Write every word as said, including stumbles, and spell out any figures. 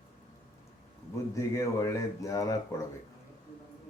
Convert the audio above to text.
ಬುದ್ಧಿಗೆ ಒಳ್ಳೆಯ ಜ್ಞಾನ ಕೊಡಬೇಕು.